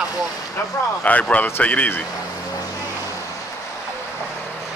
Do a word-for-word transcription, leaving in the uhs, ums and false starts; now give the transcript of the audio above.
No problem. All right, brother, take it easy.